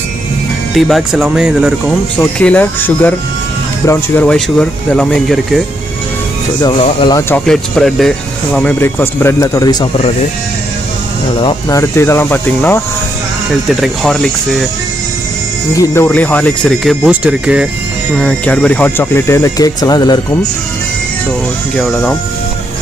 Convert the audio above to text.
Tea packs எல்லாமே இதில் இருக்கும். ஸோ கீழே sugar, brown sugar, white sugar இது எல்லாமே இங்கே இருக்குது. ஸோ இது அவ்வளோ. அதெல்லாம் சாக்லேட் ஸ்ப்ரெட்டு எல்லாமே பிரேக்ஃபாஸ்ட் ப்ரெட்டில் தொடர்ந்து சாப்பிட்றது அவ்வளோதான். அடுத்து இதெல்லாம் பார்த்தீங்கன்னா ஹெல்த் ட்ரிங்க், ஹார்லிக்ஸு. இங்கே இந்த ஊர்லேயே ஹார்லிக்ஸ் இருக்குது, பூஸ்ட் இருக்குது, Cadbury hot chocolate, இந்த கேக்ஸ் எல்லாம் இதில் இருக்கும். ஸோ இங்கே அவ்வளோதான்.